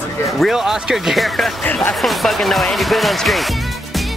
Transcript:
Real Oscar Guerra. I don't fucking know. Andy, put it on screen.